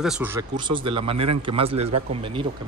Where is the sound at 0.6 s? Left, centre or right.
Centre.